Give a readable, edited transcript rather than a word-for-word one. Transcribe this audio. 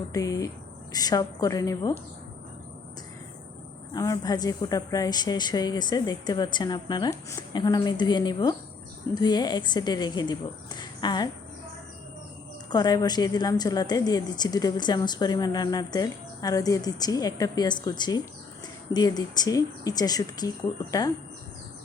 সব করে নেব। আমার ভাজি কোটা প্রায় শেষ হয়ে গেছে, দেখতে পাচ্ছেন আপনারা। এখন আমি ধুয়ে নিব, ধুয়ে এক সাইডে রেখে দিব। আর কড়াই বসিয়ে দিলাম চুলাতে, দিয়ে দিচ্ছি 2 টেবিল চামচ পরিমাণ রান্নার তেল। আরও দিয়ে দিচ্ছি একটা পেঁয়াজ কুচি, দিয়ে দিচ্ছি ইচা শুটকি কোটা।